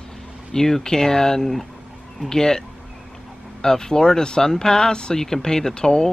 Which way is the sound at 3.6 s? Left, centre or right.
Centre.